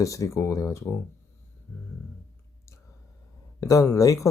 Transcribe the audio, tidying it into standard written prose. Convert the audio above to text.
될 수도 있고 그래가지고 일단.